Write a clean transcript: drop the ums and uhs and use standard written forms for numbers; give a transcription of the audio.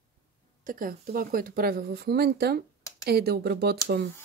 Така, това, което правя в момента, е да обработвам.